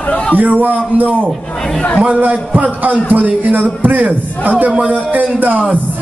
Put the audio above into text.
You want now, man like Pat Anthony in the place, and them man endorse.